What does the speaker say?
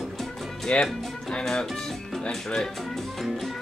Yep, I know. Eventually.